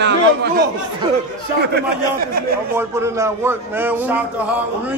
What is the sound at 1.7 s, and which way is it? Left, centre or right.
Speech, right.